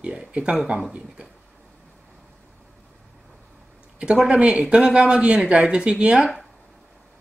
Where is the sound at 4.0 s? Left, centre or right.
Centre.